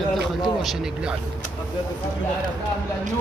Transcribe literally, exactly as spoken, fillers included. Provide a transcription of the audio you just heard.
دخل جوا عشان يقلع له.